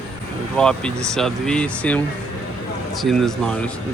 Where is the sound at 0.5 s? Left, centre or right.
Centre.